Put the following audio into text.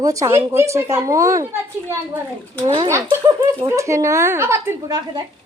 ও চান করছে কেমন, ওঠে না। আবার তুলবো কাকে দেখ।